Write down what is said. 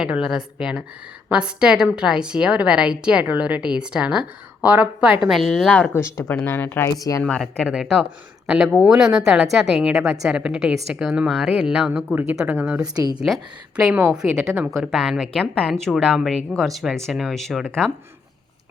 ആയിട്ടുള്ള റെസിപ്പിയാണ്. മസ്റ്റായിട്ടും ട്രൈ ചെയ്യുക. ഒരു വെറൈറ്റി ആയിട്ടുള്ളൊരു ടേസ്റ്റാണ്. ഉറപ്പായിട്ടും എല്ലാവർക്കും ഇഷ്ടപ്പെടുന്നതാണ്. ട്രൈ ചെയ്യാൻ മറക്കരുത് കേട്ടോ. നല്ലപോലെ ഒന്ന് തിളച്ച് ആ തേങ്ങയുടെ പച്ചരപ്പിന്റെ ടേസ്റ്റൊക്കെ ഒന്ന് മാറി എല്ലാം ഒന്ന് കുറുകി തുടങ്ങുന്ന ഒരു സ്റ്റേജിൽ ഫ്ലെയിം ഓഫ് ചെയ്തിട്ട് നമുക്കൊരു പാൻ വെക്കാം. പാൻ ചൂടാകുമ്പോഴേക്കും കുറച്ച് വെളിച്ചെണ്ണ ഒഴിച്ച് കൊടുക്കാം.